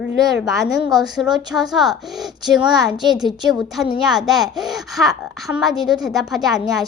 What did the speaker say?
많은 것으로 쳐서 증언하는지 듣지 못하느냐? 네, 한마디도 대답하지 않냐.